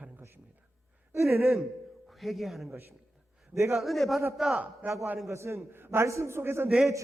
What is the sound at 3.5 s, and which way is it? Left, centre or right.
Speech, right.